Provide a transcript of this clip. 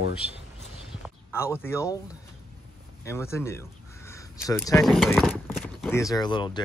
Out with the old and with the new. So technically, these are a little different.